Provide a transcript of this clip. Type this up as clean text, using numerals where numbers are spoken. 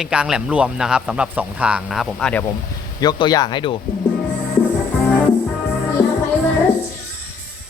เป็นกลางแหลมรวมนะครับสำหรับ 2 ทางนะครับผมอ่ะเดี๋ยวผมยกตัวอย่างให้ดู อย่าไปวัยรุ่น